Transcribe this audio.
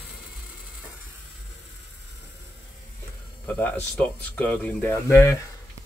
But that has stopped gurgling down there.